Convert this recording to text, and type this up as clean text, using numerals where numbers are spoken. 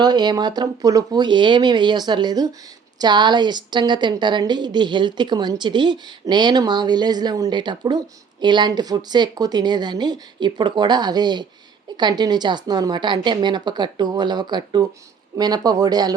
ఏమాత్రం పులుపు ఏమీ వేయవసరం లేదు. చాలా ఇష్టంగా తింటారండి. ఇది హెల్త్కి మంచిది. నేను మా విలేజ్లో ఉండేటప్పుడు ఇలాంటి ఫుడ్సే ఎక్కువ తినేదాన్ని. ఇప్పుడు కూడా అవే కంటిన్యూ చేస్తున్నాం అనమాట. అంటే మినపకట్టు, ఉలవకట్టు, మినప వడియాలు.